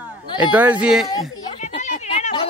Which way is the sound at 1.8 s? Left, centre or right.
Left.